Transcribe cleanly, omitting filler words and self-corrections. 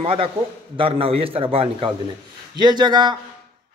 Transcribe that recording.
मादा को दर्द ना हो, इस तरह बाल निकाल देना। ये जगह।